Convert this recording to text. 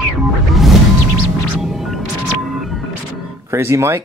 Crazy Mike.